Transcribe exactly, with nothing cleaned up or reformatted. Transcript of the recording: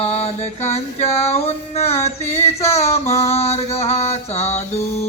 बालकांच्या उन्नतीचा मार्ग हा चालू.